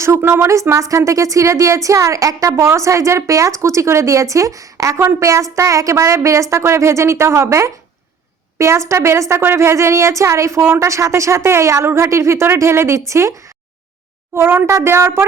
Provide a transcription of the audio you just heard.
শুকনো মরিচ মাঝখান থেকে ছিঁড়ে দিয়েছি আর একটা বড় সাইজের পেঁয়াজ কুচি করে দিয়েছি। এখন পেঁয়াজটা একেবারে বেরেস্তা করে ভেজে নিতে হবে। পেঁয়াজটা বেরেস্তা করে ভেজে নিয়েছি আর এই ফোড়নটার সাথে সাথে এই আলুর ঘাটির ভিতরে ঢেলে দিচ্ছি। ফোড়নটা দেওয়ার পর।